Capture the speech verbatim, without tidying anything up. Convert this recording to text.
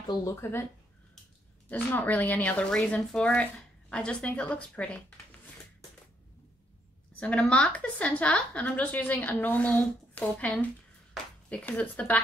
The look of it. There's not really any other reason for it. I just think it looks pretty. So I'm gonna mark the center, and I'm just using a normal four pen because it's the back.